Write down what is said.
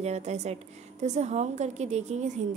जाता है सेट। तो इसे हम करके देखेंगे हिंदी।